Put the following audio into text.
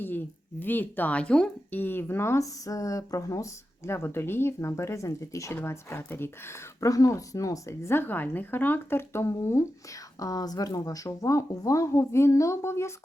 Вітаю! І в нас прогноз для водоліїв на березень 2025 рік. Прогноз носить загальний характер, тому зверну вашу увагу, він не обов'язково.